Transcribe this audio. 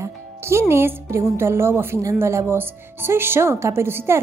¿Quién es?, preguntó el lobo afinando la voz. Soy yo, Caperucita.